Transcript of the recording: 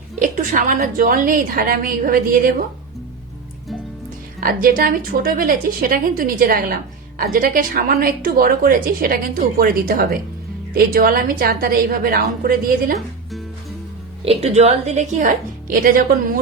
একটু সামান্য জল নিয়ে ধারে আমি এইভাবে দিয়ে দেব। আর যেটা আমি ছোট বেলেছি সেটা কিন্তু নিচে রাখলাম, আর যেটাকে সামান্য একটু বড় করেছি সেটা কিন্তু উপরে দিতে হবে। তো এই জল আমি চারধারে এইভাবে রাউন্ড করে দিয়ে দিলাম। একটু জল দিলে কি হয়, এটা যখন